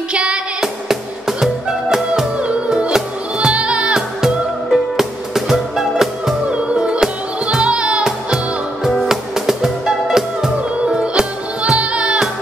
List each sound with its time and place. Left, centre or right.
0.1 s music: centre
0.8 s music: centre
2.3 s music: centre
4.2 s music: centre
6.5 s music: centre